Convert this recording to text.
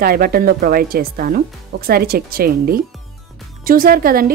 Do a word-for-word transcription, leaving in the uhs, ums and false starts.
I బటన్లో provide చేస్తాను, ఒకసారి check చేయండి. చూసారు కదండి.